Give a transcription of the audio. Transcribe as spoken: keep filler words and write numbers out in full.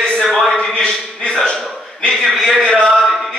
Se boriti niš, ni za što, niti vrijedi raditi,